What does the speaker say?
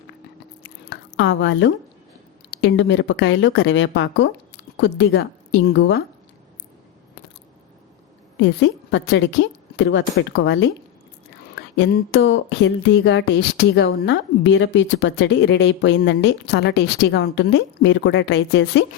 ఆవాలు, ఎండుమిరపకాయలు, కరివేపాకు, కొద్దిగా ఇంగువ వేసి పచ్చడికి తిరువాత పెట్టుకోవాలి. ఎంతో హెల్తీగా టేస్టీగా ఉన్న బీరపీచు పచ్చడి రెడీ అయిపోయిందండి. చాలా టేస్టీగా ఉంటుంది. మీరు కూడా ట్రై చేసి.